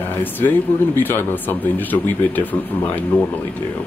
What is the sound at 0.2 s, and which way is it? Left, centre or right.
Speech, left.